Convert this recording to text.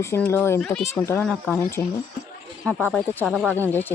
మిషన్లో ఎంత తీసుకుంటారో నాకు కామెంట్ చేయండి. మా పాప అయితే చాలా బాగా ఎంజాయ్.